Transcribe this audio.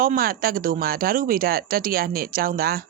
ရောမတက္ကသိုလ်မှာဓာတုဗေဒတတိယနှစ်ကျောင်းသား။